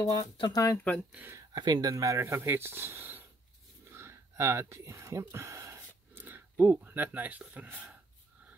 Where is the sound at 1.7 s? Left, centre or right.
Right.